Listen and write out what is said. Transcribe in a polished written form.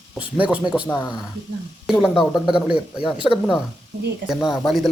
Tapos mekos-mekos na. Kinulang daw, dagdagan ulit. Ayan, isagad mo na. Hindi kasi Ayan na, bali.